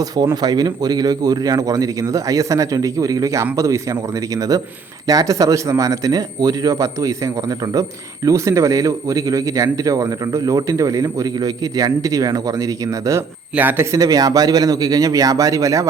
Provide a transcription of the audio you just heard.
4നും 5നും ഒരു കിലോയ്ക്ക് 1 രൂപയാണ് കുറഞ്ഞിരിക്കുന്നത്. ISNR 20ക്ക് ഒരു കിലോയ്ക്ക് 50 പൈസയാണ് കുറഞ്ഞിരിക്കുന്നത്. ലാറ്റക്സ് 60% 1 രൂപ 10 പൈസയും കുറഞ്ഞിട്ടുണ്ട്. ലൂസിന്റെ വിലയിൽ ഒരു കിലോയ്ക്ക് 2 രൂപ കുറഞ്ഞിട്ടുണ്ട്. ലോട്ടിന്റെ വിലയിലും ഒരു കിലോയ്ക്ക് 2 രൂപയാണ് കുറഞ്ഞിരിക്കുന്നത്. ലാറ്റക്സിന്റെ വ്യാപാരി വില നോക്കിക്കഴിഞ്ഞാൽ വ്യാപാരി വില